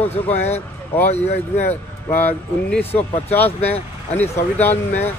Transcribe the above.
सको है। और ये इसमें 1950 में यानी संविधान में।